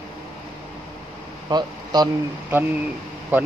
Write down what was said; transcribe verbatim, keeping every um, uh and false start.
เพราะตอนตอนก่อน